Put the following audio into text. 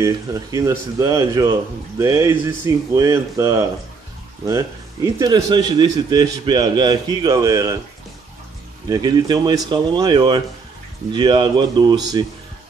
Aqui na cidade, ó, 10,50, né? Interessante desse teste de pH aqui, galera, é que ele tem uma escala maior de água doce.